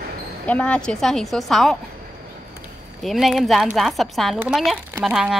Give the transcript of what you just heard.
Em chuyển sang hình số 6. Thì hôm nay em giá sập sàn luôn các bác nhé. Mặt hàng.